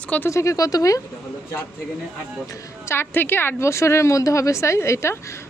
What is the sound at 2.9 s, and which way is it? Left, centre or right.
A woman's voice, left.